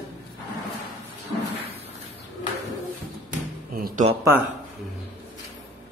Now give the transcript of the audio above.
Tu apa?